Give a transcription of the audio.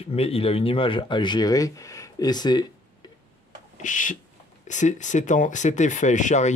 Mais il a une image à gérer et c'est cet effet.